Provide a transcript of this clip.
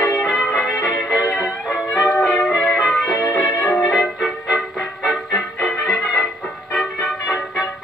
(no speech)